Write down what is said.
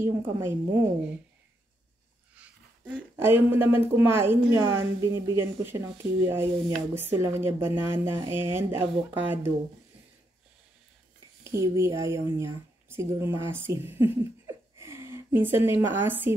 Yung kamay mo. Ayaw mo naman kumain yan. Binibigyan ko siya ng kiwi, ayaw niya. Gusto lang niya banana and avocado. Kiwi, ayaw niya. Siguro maasim. Minsan may maasim.